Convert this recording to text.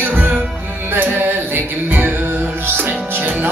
Rumme ligg mjølsekken.